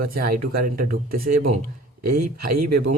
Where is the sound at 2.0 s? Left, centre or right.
Right.